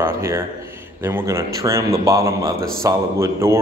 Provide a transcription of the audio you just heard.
Right here. Then we're going to trim the bottom of the solid wood door.